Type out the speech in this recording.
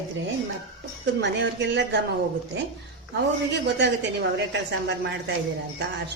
ಇದ್ದರೆ ನಿಮ್ಮ ಪಕ್ಕದ ಮನೆಯವ್ರಿಗೆಲ್ಲ ಘಮ ಹೋಗುತ್ತೆ, ಅವರಿಗೆ ಗೊತ್ತಾಗುತ್ತೆ ನೀವು ಅವರೆಕಾಳು ಸಾಂಬಾರು ಮಾಡ್ತಾ ಇದ್ದೀರಾ ಅಂತ.